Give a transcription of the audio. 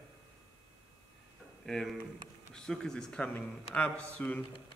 Sukkot is coming up soon.